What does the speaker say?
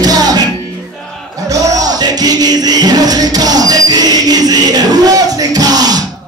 Ka. Dandora. The king is here. Ruoth ni ka. The king is here. Ruoth ni ka.